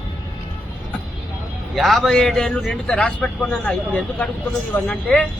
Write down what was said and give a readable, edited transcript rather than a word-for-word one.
57 ఏళ్ళు నిండితే రాసి పెట్టుకున్నా. ఇప్పుడు ఎందుకు అడుగుతున్నది ఇవన్నీ అంటే,